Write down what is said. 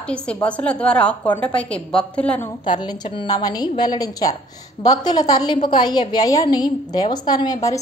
RTC బస్సుల ద్వారా కొండపైకి భక్తులను తరలించనున్నామని వెల్లడించారు. భక్తుల తరలింపుకు అయ్యే వ్యయాన్ని దేవస్థానమే.